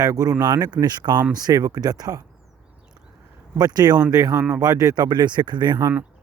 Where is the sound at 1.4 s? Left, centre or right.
Right.